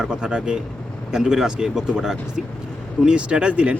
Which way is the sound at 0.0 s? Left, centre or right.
Centre.